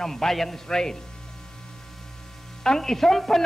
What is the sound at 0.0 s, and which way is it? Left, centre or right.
Speech, centre.